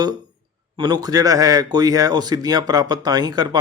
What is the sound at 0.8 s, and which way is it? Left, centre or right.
Speech, centre.